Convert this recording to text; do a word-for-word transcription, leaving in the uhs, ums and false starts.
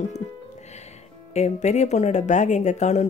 என் பெரிய பொண்ணோட பேக் எங்கே காணும்னு.